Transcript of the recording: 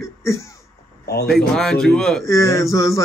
They lined you up. Yeah, so it's